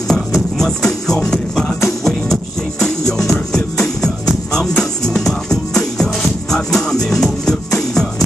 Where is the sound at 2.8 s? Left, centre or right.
Centre.